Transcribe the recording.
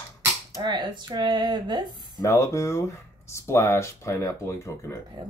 All right, let's try this. Malibu Splash Pineapple and Coconut.